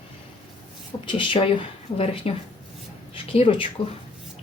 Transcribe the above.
Обчищаю верхню шкірочку.